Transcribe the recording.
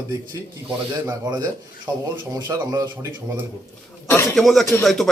দেখছি কি করা যায় না করা যায়, সকল সমস্যার আমরা সঠিক সমাধান করব। আজকে কেমন লাগছে দায়িত্ব?